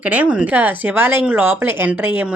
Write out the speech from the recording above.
ఇక్కడే ఉంది. ఇంకా శివాలయం లోపల ఎంటర్ అయ్యే.